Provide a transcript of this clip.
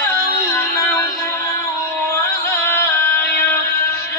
ولا.